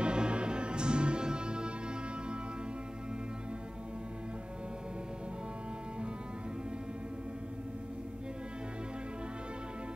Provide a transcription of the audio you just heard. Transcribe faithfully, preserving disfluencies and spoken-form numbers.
(no speech)